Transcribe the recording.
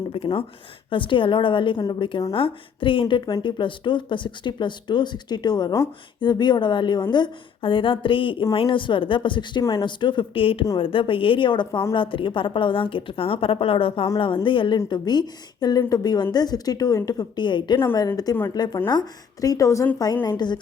கண்டுபிடிக்கணும். First எல்லோட value கண்டுபிடிக்கணும்னா 3 into 20 plus 2, இப்போ 60 ப்ளஸ் 2 62 வரும். இது பியோட வேல்யூ வந்து அதே தான், 3 மைனஸ் வருது. அப்போ 60 மைனஸ் 2 58ன்னு வருது. அப்போ ஏரியாவோட ஃபார்முலா தெரியும், பரப்பளவு தான் கேட்டிருக்காங்க. பரப்பளவோட ஃபார்முலா வந்து L into B. L into B வந்து 62 இன்ட்டு 58. நம்ம ரெண்டுத்தையும் மல்டிப்ளை பண்ணால் 3596.